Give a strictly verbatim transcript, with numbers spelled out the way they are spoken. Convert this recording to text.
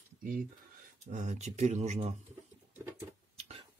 И э, теперь нужно